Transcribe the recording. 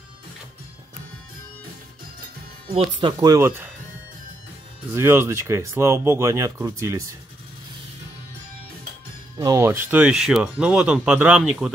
Вот с такой вот звездочкой. Слава богу, они открутились. Вот, что еще? Ну вот он, подрамник вот.